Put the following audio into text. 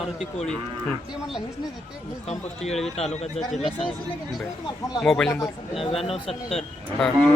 मारुती कोळी. मुक्काम पोस्ट येळवी, तालुका जत, जिल्हा सांगली. बरं, मोबाईल नंबर? 9970. हां.